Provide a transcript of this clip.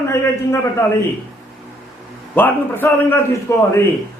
నైవేద్యంగా పెట్టాలి, వాటిని ప్రసాదంగా తీసుకోవాలి.